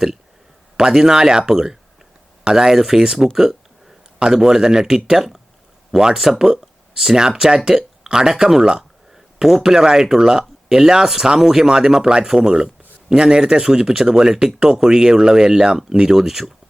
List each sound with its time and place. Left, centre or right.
0.8 s speech: centre